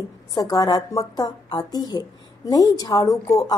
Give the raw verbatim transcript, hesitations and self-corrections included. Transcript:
सकारात्मकता आती है। नई झाड़ू को।